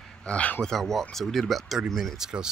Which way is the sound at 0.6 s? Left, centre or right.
Centre.